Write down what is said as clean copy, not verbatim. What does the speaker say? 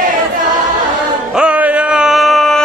Ay.